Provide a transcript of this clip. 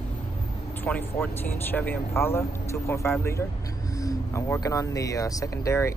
2014 Chevy Impala 2.5 liter. I'm working on the secondary